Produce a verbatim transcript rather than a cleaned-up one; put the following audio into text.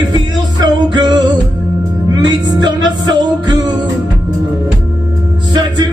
Feel so good. Meats don't so good. Such.